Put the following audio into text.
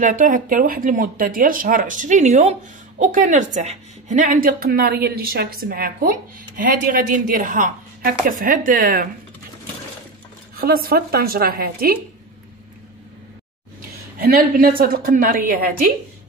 هكا لواحد المدة ديال شهر 20 يوم وكنرتاح. هنا عندي القناريه اللي شاركت معكم، هذه غادي نديرها هكا في هاد خلاص في هاد الطنجره هذه. هنا البنات هاد القناريه هذه.